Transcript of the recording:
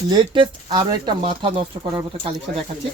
Latest আরও একটা মাথা নষ্ট করার মতো কালেকশন দেখাচ্ছি।